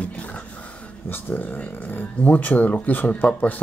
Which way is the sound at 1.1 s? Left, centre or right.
Left.